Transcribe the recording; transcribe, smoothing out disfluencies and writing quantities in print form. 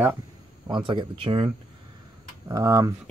Out once I get the tune.